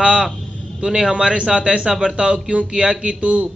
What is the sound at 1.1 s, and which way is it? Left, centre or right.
A man's voice, right.